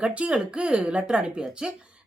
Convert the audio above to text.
கட்சிகளுக்கு லெட்டர் அனுப்பியாச்சு.